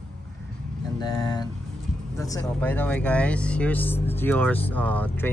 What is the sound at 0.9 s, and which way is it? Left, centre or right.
Speech, centre.